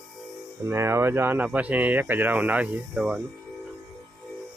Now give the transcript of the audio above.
અને હવે જો આના પછી એક જ રાઉન્ડ આવી દવાનું.